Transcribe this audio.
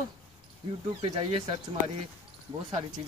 YouTube पे जाइए, search मारिए, बहुत सारी चीज़।